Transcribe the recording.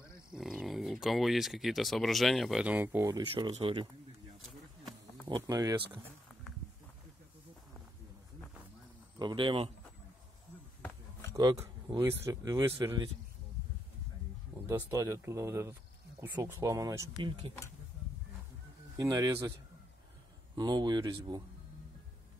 У кого есть какие-то соображения по этому поводу, еще раз говорю. Вот навеска. Проблема, как высверлить, достать оттуда вот этот кусок сломанной шпильки и нарезать новую резьбу.